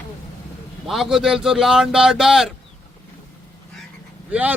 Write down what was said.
మాకు తెలుసు law and order. We are.